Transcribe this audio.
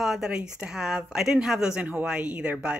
that I used to have. I didn't have those in Hawaii either, but